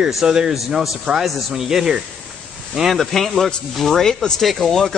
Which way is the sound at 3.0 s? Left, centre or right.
Centre.